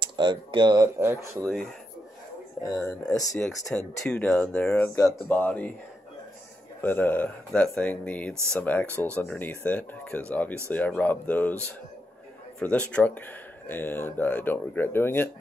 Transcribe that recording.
I've got actually an SCX10 II down there. I've got the body, but that thing needs some axles underneath it, because obviously I robbed those for this truck, and I don't regret doing it.